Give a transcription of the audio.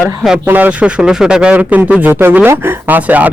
1500-1600 টাকার কিন্তু জুতাগুলো আছে।